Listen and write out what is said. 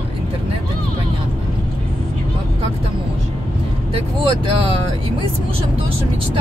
интернета, непонятно. Как-то можно. Так вот, и мы с мужем тоже мечтали.